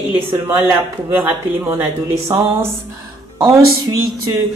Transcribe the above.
Il est seulement là pour me rappeler mon adolescence. Ensuite,